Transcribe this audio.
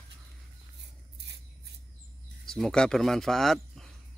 Semoga bermanfaat.